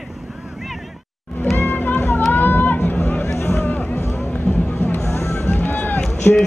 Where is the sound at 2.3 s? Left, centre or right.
Left.